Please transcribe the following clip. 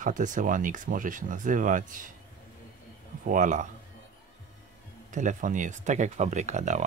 HTC One X może się nazywać. Voila. Telefon jest tak, jak fabryka dała.